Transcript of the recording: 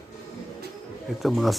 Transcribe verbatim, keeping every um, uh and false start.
Ito mga.